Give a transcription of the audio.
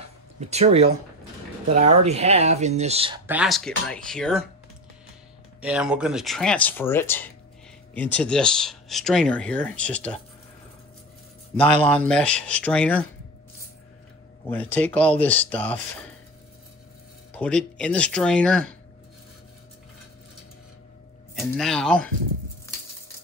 Material that I already have in this basket right here, and we're going to transfer it into this strainer here. It's just a nylon mesh strainer. We're going to take all this stuff, put it in the strainer, and now